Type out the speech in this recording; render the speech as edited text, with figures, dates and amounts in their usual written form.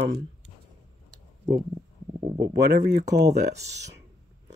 Whatever you call this.